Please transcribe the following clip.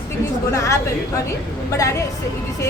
Thing is gonna happen అని. మా daddy ఇది.